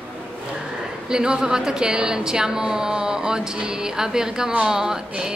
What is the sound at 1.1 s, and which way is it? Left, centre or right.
A woman's voice, right.